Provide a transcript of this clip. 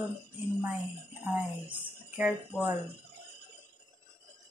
In my eyes. Careful.